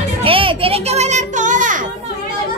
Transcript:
Tienen que bailar todas.